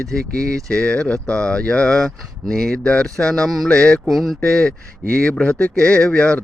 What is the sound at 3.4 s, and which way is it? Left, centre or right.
Speech, centre.